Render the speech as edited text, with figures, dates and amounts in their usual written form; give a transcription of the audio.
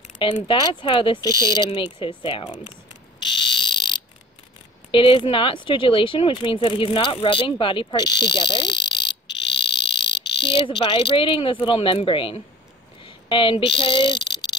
And that's how the cicada makes his sounds. It is not stridulation, which means that he's not rubbing body parts together. He is vibrating this little membrane. And because